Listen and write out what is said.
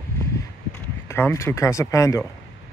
Come to Casa Pando.